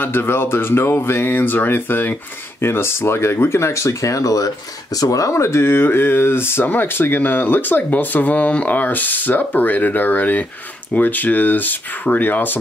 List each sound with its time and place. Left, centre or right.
0.0 s speech: left